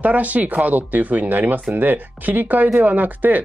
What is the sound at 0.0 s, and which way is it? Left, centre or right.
Speech, right.